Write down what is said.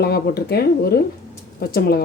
மிளகா போட்டிருக்கேன், ஒரு பச்சை மிளகா.